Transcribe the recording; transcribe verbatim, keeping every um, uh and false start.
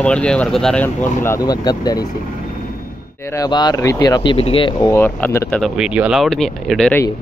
पकड़ लिया मेरे को दारा फोन मिला दूँ मैं गद देनी सी। तेरह बार रिपी रपी मिल गए और अंदर तक तो वीडियो अलाउड नहीं है, डेरा ही।